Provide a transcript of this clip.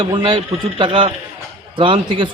বন্যায় প্রচুর টাকা ত্রাণ থেকে।